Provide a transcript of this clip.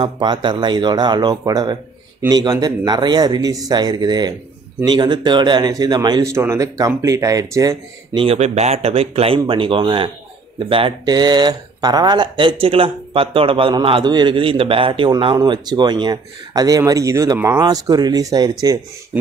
பார்த்துடலாம். இதோட அலோக்கோட இன்றைக்கி வந்து நிறையா ரிலீஸ் ஆகிருக்குது. இன்றைக்கி வந்து தேர்டு அனிவர்சரி இந்த மைல் ஸ்டோன் வந்து கம்ப்ளீட் ஆயிடுச்சு. நீங்கள் போய் பேட்டை போய் கிளைம் பண்ணிக்கோங்க. இந்த பேட்டு பரவாயில்ல வச்சுக்கலாம், 10ஓட 11 அதுவும் இருக்குது. இந்த பேட்டையும் ஒன்றா ஒன்று வச்சுக்கோங்க. அதே மாதிரி இதுவும் இந்த மாஸ்க்கும் ரிலீஸ் ஆயிடுச்சு.